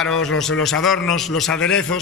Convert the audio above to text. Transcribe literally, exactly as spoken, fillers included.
Los, los adornos, los aderezos.